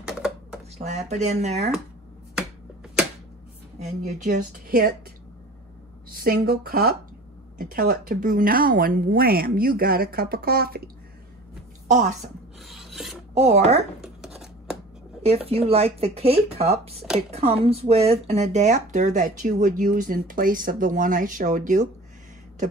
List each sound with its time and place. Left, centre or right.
0.0 s computer keyboard: centre
0.7 s speech: right
4.2 s speech: right
6.0 s speech: right
11.9 s speech: right
12.6 s filing: centre
13.3 s speech: right
14.0 s a sound: centre
15.2 s speech: right